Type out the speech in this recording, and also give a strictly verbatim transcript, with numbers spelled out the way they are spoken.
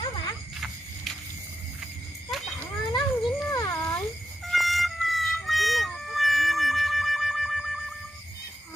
Các bạn, các bạn ơi, nó không dính nữa rồi. Không dính rồi các bạn ơi.